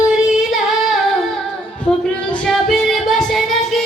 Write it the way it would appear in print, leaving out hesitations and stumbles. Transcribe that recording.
করিলাম ফখরুল সাহেবের বাসায় নাকি।